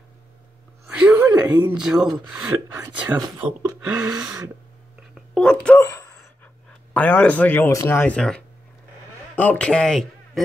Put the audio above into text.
Are you an angel? A devil? What the? I honestly go with neither. Okay.